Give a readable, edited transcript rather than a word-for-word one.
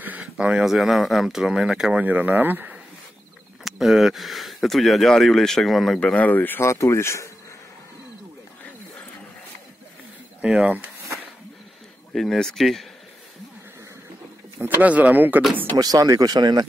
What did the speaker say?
Ami azért nem tudom, én nekem annyira nem. Hát ugye a gyári ülések vannak benne elől és hátul is. Ja, így néz ki. Hát lesz vele munka, de most szándékosan én